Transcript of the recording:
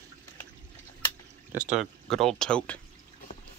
Just a good old tote.